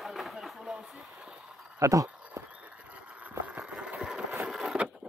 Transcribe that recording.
Attends.